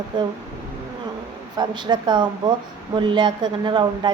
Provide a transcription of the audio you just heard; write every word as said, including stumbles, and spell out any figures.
ഫങ്ഷനൊക്കെ ആകുമ്പോൾ മുല്ലൊക്കെ ഇങ്ങനെ റൗണ്ടാക്കി.